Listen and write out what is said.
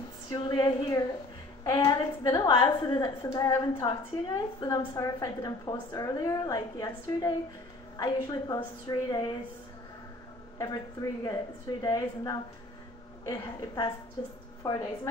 It's Juliya here, and it's been a while since I haven't talked to you guys, and I'm sorry if I didn't post earlier, like yesterday. I usually post 3 days, every three days, and now it passed just 4 days.